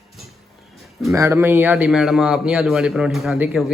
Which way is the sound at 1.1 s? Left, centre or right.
Centre.